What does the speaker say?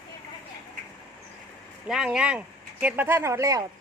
ย่างย่างเก็ดมาท่านหอดแล้ว